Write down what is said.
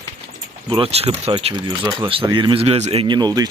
Bura çıkıp takip ediyoruz arkadaşlar. Yerimiz biraz engin olduğu için.